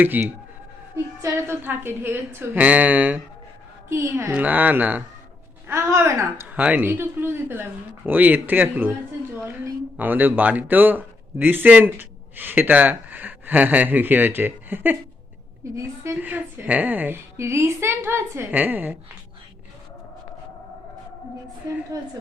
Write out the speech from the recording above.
কি? পিকচারে তো থাকে ঢেউয়ের ছবি। হ্যাঁ। কি? হ্যাঁ। না না। হবে না। হয়নি। একটু ক্লু দিতে লাগবে। ওই এর থেকে ক্লু। ঢেউ আছে, জল নেই। আমাদের বাড়িতেও রিসেন্ট সেটা কি হয়েছে। রিসেন্ট আছে? হ্যাঁ। রিসেন্ট হয়েছে? হ্যাঁ। রিসেন্ট হয়েছে।